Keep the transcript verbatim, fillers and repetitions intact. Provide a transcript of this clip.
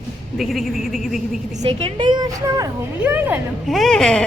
দেখি দেখি দেখি দেখি দেখি দেখি দেখি। সেকেন্ড টাইম আসলে আমার হোমলি হয়ে গেল। হ্যাঁ।